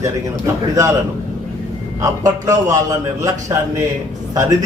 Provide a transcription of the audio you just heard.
జరిగిన తప్పిదాలను అప్పట్లో వాళ్ళ నిర్లక్ష్యాన్ని.